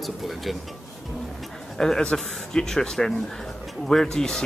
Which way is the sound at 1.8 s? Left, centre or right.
Centre.